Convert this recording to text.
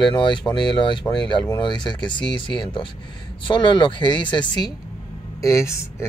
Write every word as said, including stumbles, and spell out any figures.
No disponible, no disponible. Algunos dicen que sí, sí. Entonces, solo lo que dice sí es.